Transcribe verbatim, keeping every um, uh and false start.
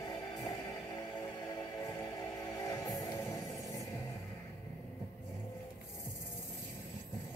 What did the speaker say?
(no speech)